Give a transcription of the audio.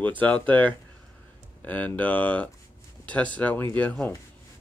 What's out there, and test it out when you get home.